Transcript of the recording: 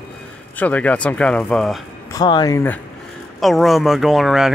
I'm sure they got some kind of pine aroma going around.